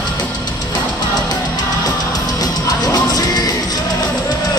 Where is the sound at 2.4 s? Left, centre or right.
Left.